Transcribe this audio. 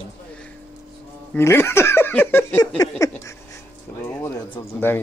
मिलेन। दामी।